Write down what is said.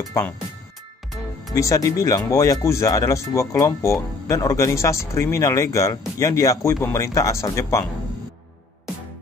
Jepang. Bisa dibilang bahwa Yakuza adalah sebuah kelompok dan organisasi kriminal legal yang diakui pemerintah asal Jepang.